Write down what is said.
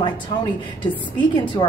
Like Tony to speak into our